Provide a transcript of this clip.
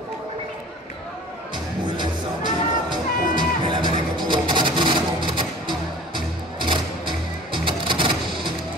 Muille se on viikonloppu, meillä menee koko loppuviikko.